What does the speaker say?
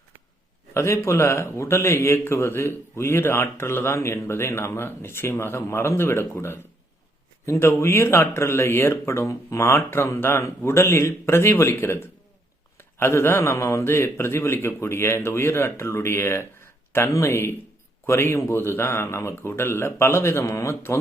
அதே போல் உடலை இயக்குவது உயிர் ஆற்றல் தான் என்பதை நாம் நிச்சயமாக மறந்துவிடக்கூடாது. இந்த உயிர் ஆற்றலில் ஏற்படும் மாற்றம்தான் உடலில் பிரதிபலிக்கிறது. அதுதான் நம்ம பிரதிபலிக்கக்கூடிய இந்த உயிர் ஆற்றலுடைய தன்மை குறையும் போது தான் நமக்கு உடலில் பலவிதமான